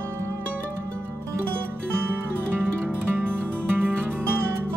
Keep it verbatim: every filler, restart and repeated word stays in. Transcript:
(no speech)